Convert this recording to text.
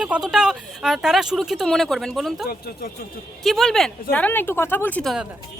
কতটা তারা সুরক্ষিত মনে করবেন বলুন তো? কি বলবেন? দাঁড়ান না, একটু কথা বলছি তো দাদা।